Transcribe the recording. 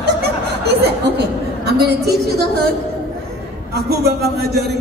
He said, "Okay, I'm going to teach you the hook. Aku bakal ngajarin.